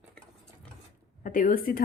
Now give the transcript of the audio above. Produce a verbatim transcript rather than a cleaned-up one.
आता व्यवस्थित.